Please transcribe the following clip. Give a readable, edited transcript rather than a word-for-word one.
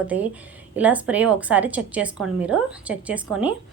ఇలా స్ప్రే ఒకసారి చెక్ చేసుకోండి. మీరు చెక్ చేసుకొని.